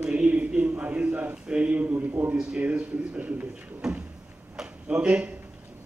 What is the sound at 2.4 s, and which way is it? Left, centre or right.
A man's voice, right.